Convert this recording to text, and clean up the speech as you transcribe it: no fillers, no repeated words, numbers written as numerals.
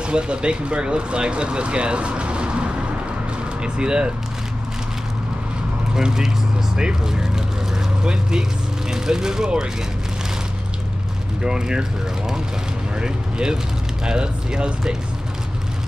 This is what the bacon burger looks like. Look at this, guys. You see that? Twin Peaks is a staple here in Hood River. Twin Peaks in Hood River, Oregon. Been going here for a long time already. Yep. All right, let's see how this tastes.